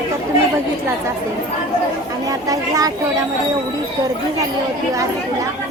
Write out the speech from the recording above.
तर तुम्ही बघितलाच असेल. आणि आता ह्या आठवड्यामध्ये एवढी गर्दी झाली होती आरतीला.